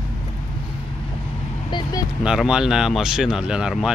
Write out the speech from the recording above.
Нормальная машина для нормального.